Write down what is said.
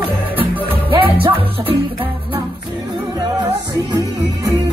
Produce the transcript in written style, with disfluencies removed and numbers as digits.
Yeah, Joshua beat the battle to the sea.